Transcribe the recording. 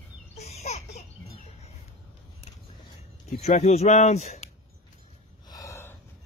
Keep track of those rounds.